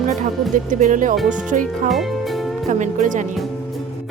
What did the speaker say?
তোমরা ঠাকুর দেখতে বেরোলে অবশ্যই খাও, কমেন্ট করে জানিও।